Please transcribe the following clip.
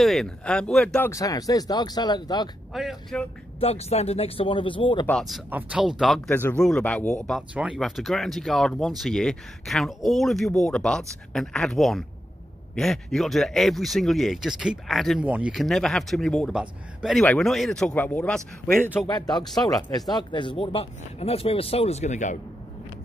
Doing? We're at Doug's house. There's Doug. Say hello to Doug. Hiya, Chuck. Doug's standing next to one of his water butts. I've told Doug there's a rule about water butts, right? You have to go out into your garden once a year, count all of your water butts and add one. Yeah, you got to do that every single year. Just keep adding one. You can never have too many water butts. But anyway, we're not here to talk about water butts. We're here to talk about Doug's solar. There's Doug, there's his water butt, and that's where his solar's going to go.